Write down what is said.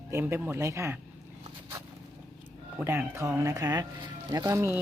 เต็มไปหมดเลยค่ะ พลูด่างทองนะคะ แล้วก็มี